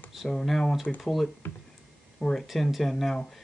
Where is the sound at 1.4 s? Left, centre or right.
Left.